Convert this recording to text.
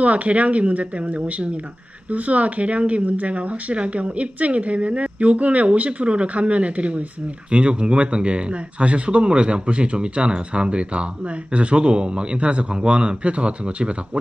누수와 계량기 문제 때문에 오십니다. 누수와 계량기 문제가 확실할 경우 입증이 되면은 요금의 50%를 감면해 드리고 있습니다. 개인적으로 궁금했던 게 사실 수돗물에 대한 불신이 좀 있잖아요, 사람들이 다. 네. 그래서 저도 막 인터넷에 광고하는 필터 같은 거 집에 다.